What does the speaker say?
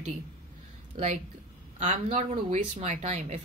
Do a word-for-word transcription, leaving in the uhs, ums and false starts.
Like, I'm not going to waste my time. If